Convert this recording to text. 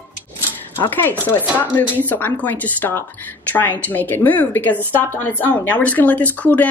Okay, so it stopped moving, so I'm going to stop trying to make it move because it stopped on its own. Now we're just gonna let this cool down.